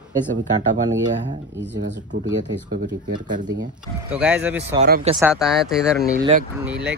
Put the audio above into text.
अभी कांटा बन गया है, इस जगह से टूट गया था, इसको भी रिपेयर कर दिए। तो गाइस अभी सौरभ के साथ आए थे इधर नीले।